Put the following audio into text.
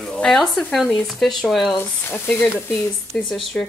I also found these fish oils. I figured that these are strictly